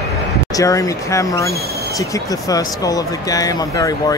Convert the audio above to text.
Jeremy Cameron to kick the first goal of the game. I'm very worried.